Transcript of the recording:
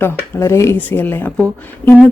കേട്ടോ. വളരെ ഈസി അല്ലേ? അപ്പോൾ ഇന്ന്.